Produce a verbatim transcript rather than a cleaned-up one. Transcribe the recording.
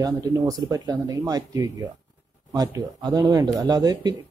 എന്നിട്ട് നോസിൽ പറ്റില്ല എന്നുണ്ടെങ്കിൽ മാറ്റി വയ്ക്കുക, മാറ്റുക, അതാണ് വേണ്ടത്. അല്ലാതെ.